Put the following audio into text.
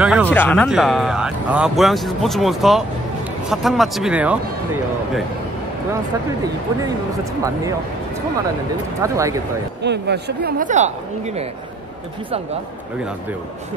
확실히 안 한다. 아, 고양시 스포츠 몬스터 사탕 맛집이네요. 그래요. 네. 고양 스타필드 이쁜 애인 참 많네요. 처음 알았는데 좀 자주 와야겠다. 오늘 막 쇼핑 한번 하자. 온 김에. 비싼가? 여긴 안 돼요.